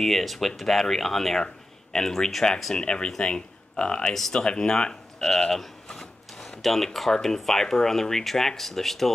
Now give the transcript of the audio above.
Is with the battery on there and the retracts and everything. I still have not done the carbon fiber on the retracts, so there's still